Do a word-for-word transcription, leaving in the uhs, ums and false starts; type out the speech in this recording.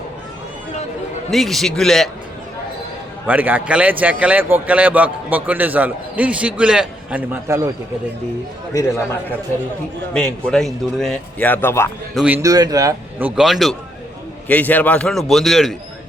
నీకు సిగ్గులే. వాడికి అక్కలే చెక్కలే కుక్కలే బొక్ బొక్కుంటే చాలు, నీకు సిగ్గులే. అన్ని మతాలు ఒకటే కదండి, మీరు ఎలా మాట్లాడతారేంటి? మేము కూడా హిందువులమే. యాదవా, నువ్వు హిందువు ఏంట్రా? నువ్వు గాండు. కేసీఆర్ భాషలో నువ్వు బొందుగాడివి.